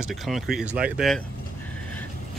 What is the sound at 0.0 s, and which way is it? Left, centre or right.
Speech, centre.